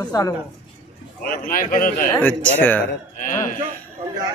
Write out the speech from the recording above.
अच्छा।